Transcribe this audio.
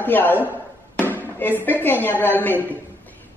Es pequeña realmente.